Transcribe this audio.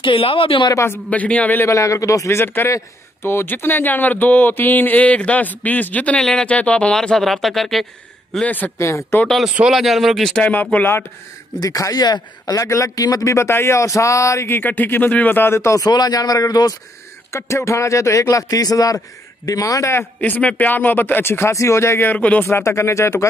इसके अलावा भी हमारे पास बछड़ियाँ अवेलेबल हैं। अगर कोई दोस्त विजिट करे तो जितने जानवर 2, 3, 1, 10, 20 जितने लेना चाहे तो आप हमारे साथ रब्ता करके ले सकते हैं। टोटल 16 जानवरों की इस टाइम आपको लाट दिखाई है, अलग अलग कीमत भी बताई है और सारी की इकट्ठी कीमत भी बता देता हूँ। 16 जानवर अगर दोस्त इकट्ठे उठाना चाहे तो 1,30,000 डिमांड है। इसमें प्यार मोहब्बत अच्छी खासी हो जाएगी। अगर कोई दोस्त रब्ता करना चाहे तो कर।